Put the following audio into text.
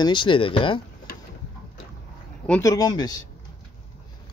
Ishlaydi aka. 14 ga 15.